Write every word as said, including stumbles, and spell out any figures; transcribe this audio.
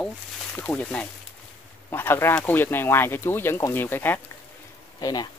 Cái khu vực này. Mà thật ra khu vực này ngoài cây chuối vẫn còn nhiều cây khác. Đây nè.